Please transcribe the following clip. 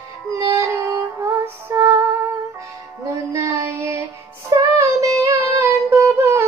난 울었어. 넌 나의 삶의 한 부분.